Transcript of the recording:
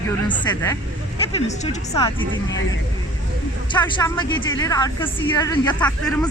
Görünse de hepimiz Çocuk Saati dinleyelim. Çarşamba geceleri arkası yarın yataklarımız.